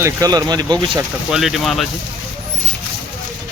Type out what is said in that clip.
Colour मध्ये बघू शकता क्वालिटी मालाची.